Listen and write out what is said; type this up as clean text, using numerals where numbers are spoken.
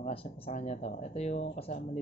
Kasya pa sa kanya to. Ito yung kasama ni